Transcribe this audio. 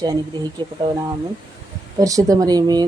അനുഗ്രഹിക്കപ്പെട്ടവനാകുന്നു. പരിശുദ്ധ മറിയമേ,